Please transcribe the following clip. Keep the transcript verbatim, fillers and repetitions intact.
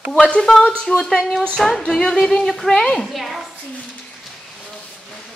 What about you, Tanusha? Do you live in Ukraine? Yes.